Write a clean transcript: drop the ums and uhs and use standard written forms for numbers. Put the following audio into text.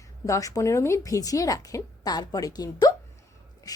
10-15 minute ভিজিয়ে রাখেন, তারপরে কিন্তু।